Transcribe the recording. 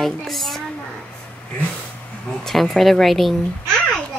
Time for the writing.